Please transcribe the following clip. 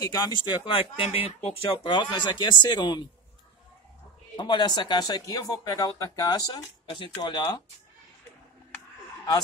Que é uma mistura, claro que tem bem um pouco de geoprópolis, mas aqui é cerume. Vamos olhar essa caixa aqui, eu vou pegar outra caixa pra gente olhar.